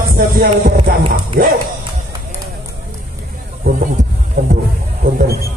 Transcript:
Set yang pertama. Yuk. Punten, punten, punten.